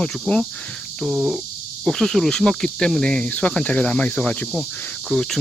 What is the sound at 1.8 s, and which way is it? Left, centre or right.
Speech, centre.